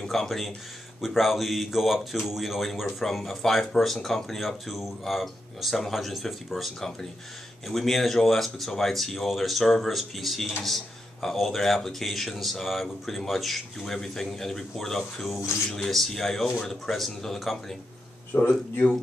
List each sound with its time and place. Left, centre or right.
0.1 s speech: centre
18.3 s speech: left